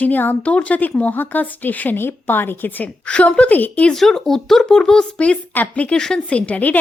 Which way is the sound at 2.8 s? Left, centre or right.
Centre.